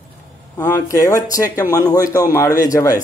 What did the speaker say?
હા, કહેવત છે કે મન હોય તો માળવે જવાય.